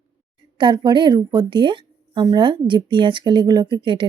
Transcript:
তারপরে এর উপর দিয়ে আমরা যে পেঁয়াজ কালিগুলোকে কেটে